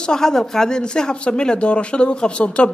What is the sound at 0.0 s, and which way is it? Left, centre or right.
Speech, centre.